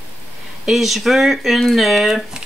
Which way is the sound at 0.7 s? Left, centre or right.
Centre.